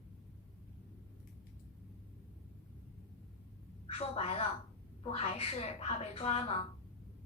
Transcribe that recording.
说白了，不还是怕被抓吗？